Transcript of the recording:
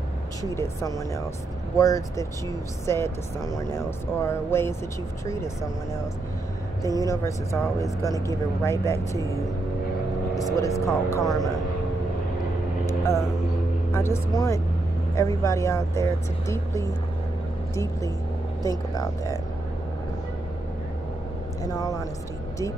treated someone else, words that you've said to someone else, or ways that you've treated someone else, the universe is always going to give it right back to you. It's what is called karma. I just want everybody out there to deeply, deeply think about that. In all honesty, deeply.